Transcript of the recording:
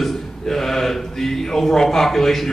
The overall population.